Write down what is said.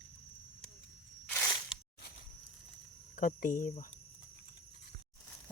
เขาตีบ่